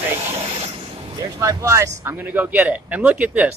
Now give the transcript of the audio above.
There's my bus. I'm going to go get it. And look at this.